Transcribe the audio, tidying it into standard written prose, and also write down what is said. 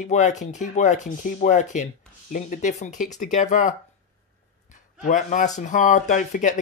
Keep working, keep working, keep working. Link the different kicks together. Work nice and hard. Don't forget the